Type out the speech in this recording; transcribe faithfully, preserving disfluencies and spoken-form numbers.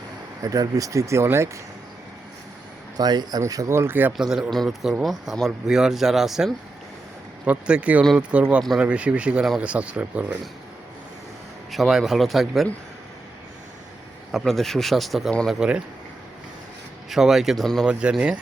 এটার বিস্তৃতি অনেক। তাই আমি সকলকে আপনাদের অনুরোধ করব, আমার ভিউয়ার যারা আছেন প্রত্যেককে অনুরোধ করব, আপনারা বেশি বেশি করে আমাকে সাবস্ক্রাইব করবেন। সবাই ভালো থাকবেন, আপনাদের সুস্বাস্থ্য কামনা করে সবাইকে ধন্যবাদ জানিয়ে।